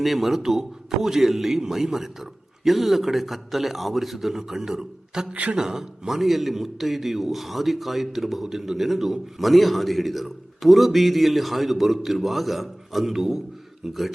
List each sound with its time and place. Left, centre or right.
0.0 s a man's voice: centre
5.3 s a man's voice: right
5.5 s a man's voice: centre